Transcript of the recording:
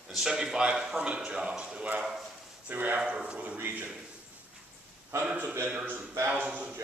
And 75 permanent jobs throughout for the region. Hundreds of vendors and thousands of